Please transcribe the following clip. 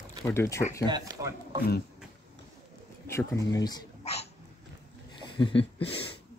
We'll do a trick, yeah? Yeah, fine. Trick on the knees.